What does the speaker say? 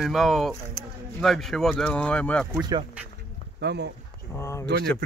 Imao najviše vode, eno, ovo je moja kuća. Tamo. A, vi ste.